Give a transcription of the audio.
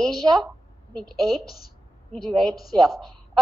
Asia, I think apes. You do apes, yes.